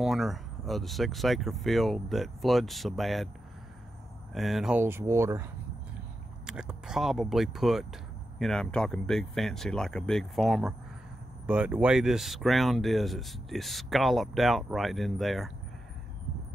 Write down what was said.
Corner of the 6-acre field that floods so bad and holds water. I could probably put, you know, I'm talking big fancy like a big farmer, but the way this ground is, it's scalloped out right in there.